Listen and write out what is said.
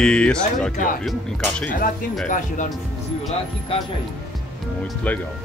Isso, aqui, ó, viu? Encaixa aí. Aí lá tem um encaixe lá no fuzil lá que encaixa aí. Muito legal.